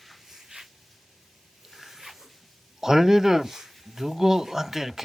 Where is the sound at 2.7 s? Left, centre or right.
Centre.